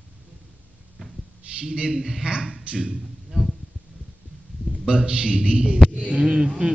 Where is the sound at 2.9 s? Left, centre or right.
Centre.